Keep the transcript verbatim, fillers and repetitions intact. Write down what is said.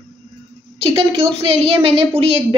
Chicken cubes ले लिए मैंने पूरी एक।